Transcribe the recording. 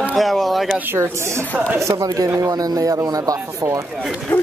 Yeah, well, I got shirts. Somebody gave me one and the other one I bought for 4.